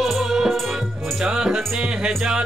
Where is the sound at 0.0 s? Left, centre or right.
Centre.